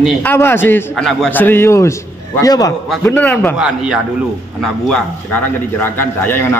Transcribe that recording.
Ini Apa sih? Anak buah saya. Serius? Iya, Pak. Beneran, Pak? Iya dulu anak buah. Sekarang jadi jeragan saya yang anak.